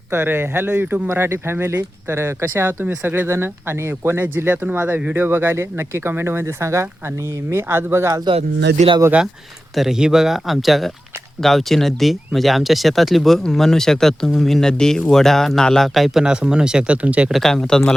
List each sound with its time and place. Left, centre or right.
0.1 s speech: right
3.2 s speech: right
4.4 s speech: right
7.5 s speech: right
9.7 s speech: centre
16.0 s speech: centre
16.2 s speech: centre
17.4 s speech: centre